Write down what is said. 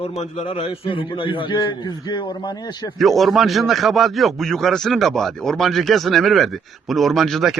Ormancılar arayın sorun buna ihalesini. Düzgü ormanıya şef. Yok, ormancının da kabahati yok. Bu yukarısının kabahati. Ormancı kesin emir verdi. Bunu ormancıda.